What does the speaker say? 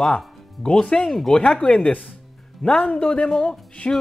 は5500円です。何度でも修